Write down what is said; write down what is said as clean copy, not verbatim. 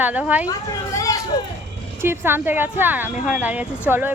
দাদা ভাই চিপস আনতে গেছে আর আমি ওখানে দাঁড়িয়ে আছি। চলো।